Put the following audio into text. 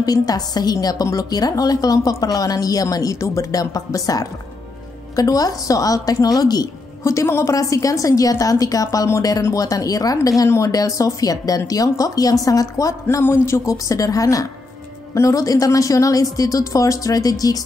Pintas sehingga pemblokiran oleh kelompok perlawanan Yaman itu berdampak besar. Kedua, soal teknologi. Houthi mengoperasikan senjata anti kapal modern buatan Iran dengan model Soviet dan Tiongkok yang sangat kuat namun cukup sederhana. Menurut International Institute for Strategic